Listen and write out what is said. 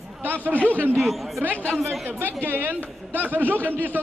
Da versuchen die Rechtsanwälte weggehen, da versuchen die